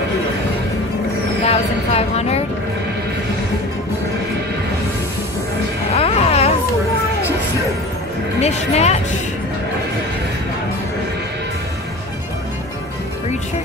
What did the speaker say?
1,500. Ah. Mishmatch. Free trick.